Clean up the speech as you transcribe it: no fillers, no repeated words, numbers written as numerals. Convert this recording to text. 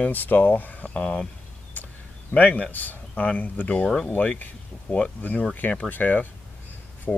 Install magnets on the door like what the newer campers have for.